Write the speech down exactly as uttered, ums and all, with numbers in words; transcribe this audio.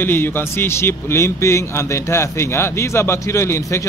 You can see sheep limping and the entire thing. Huh? These are bacterial infections.